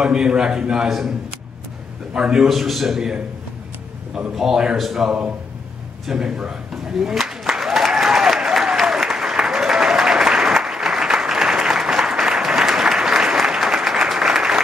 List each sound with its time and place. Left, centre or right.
0.0 s a man's voice: centre
0.8 s a man's voice: centre
2.1 s a man's voice: centre
2.4 s a man's voice: centre
4.4 s a man's voice: centre
6.0 s a man's voice: centre
6.7 s applause: centre